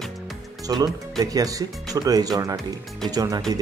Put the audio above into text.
চলুন দেখে আসি ছোট এই ঝর্ণাটি। এই ঝর্ণাটি।